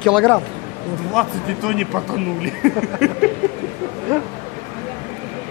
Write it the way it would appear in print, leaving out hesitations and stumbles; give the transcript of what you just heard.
Килограмм. 20 и то не потонули.